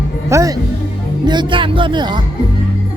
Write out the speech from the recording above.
เฮ้ย มีไอ้แก้มด้วยไหมเหรอ?